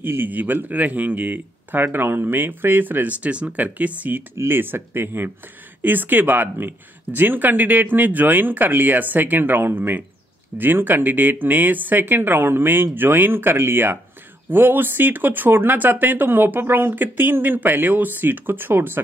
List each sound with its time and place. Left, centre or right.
0.0 s speech: right
4.4 s speech: right